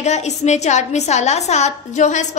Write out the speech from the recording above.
इसमें चाट मसाला, साथ जो है।